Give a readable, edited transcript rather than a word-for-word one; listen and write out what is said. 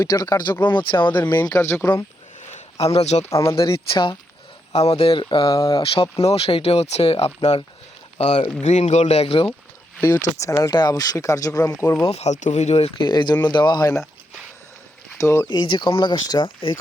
ওইটার কার্যক্রম হচ্ছে আমাদের মেইন কার্যক্রম। আমরা আমাদের ইচ্ছা, আমাদের স্বপ্ন সেইটা হচ্ছে আপনার green gold agro YouTube চ্যানেলটা অবশ্যই কার্যক্রম করব। ফালতু ভিডিও এই জন্য দেওয়া হয় না। তো এই যে কমলা গাছটা, এই